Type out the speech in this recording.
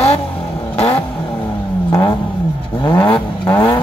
(no speech)